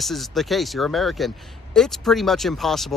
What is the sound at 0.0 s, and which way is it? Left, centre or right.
Speech, centre.